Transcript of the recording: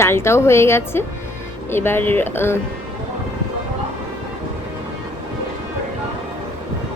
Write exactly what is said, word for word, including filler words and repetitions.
ডালটাও হয়ে গেছে। এবার।